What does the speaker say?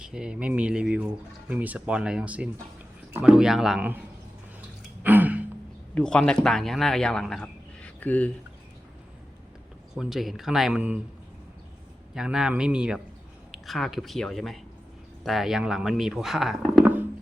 เค ไม่มีรีวิว ไม่มีสปอนอะไรทั้งสิ้น มาดูยางหลัง ดูความแตกต่างยางหน้ากับยางหลังนะครับ คือทุกคนจะเห็นข้างในมันยางหน้าไม่มีแบบคราบเขียวๆใช่ไหม แต่ยางหลังมันมีเพราะว่า